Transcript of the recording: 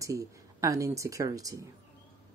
And insecurity.